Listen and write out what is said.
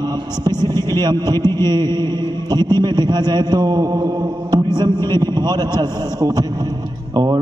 Specifically हम खेती में देखा जाए तो टूरिज्म के लिए भी बहुत अच्छा स्कोप है। और।